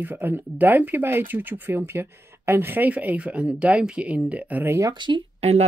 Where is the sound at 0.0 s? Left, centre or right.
Right.